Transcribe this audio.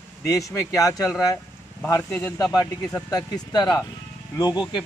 देश में क्या चल रहा है, भारतीय जनता पार्टी की सत्ता किस तरह लोगों के।